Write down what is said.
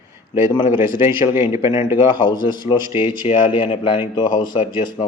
లేదు మనకు రెసిడెన్షియల్గా ఇండిపెండెంట్గా హౌసెస్లో స్టే చేయాలి అనే ప్లానింగ్తో హౌస్ సర్చ్ చేస్తున్న.